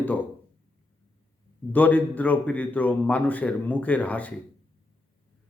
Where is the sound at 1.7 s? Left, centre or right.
Centre.